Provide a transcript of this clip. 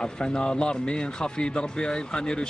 عارف أنا l'armée نخاف يضرب يلقاني.